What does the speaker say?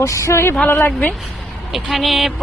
অবশ্যই ভালো লাগবে। এখানে।